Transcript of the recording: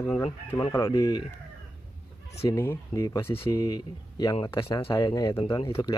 Teman-teman. Cuman kalau di sini di posisi yang ngetesnya sayanya ya teman-teman, itu kelihatan.